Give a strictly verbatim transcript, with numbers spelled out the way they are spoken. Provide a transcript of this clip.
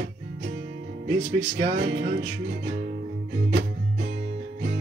Meets Big Sky Country.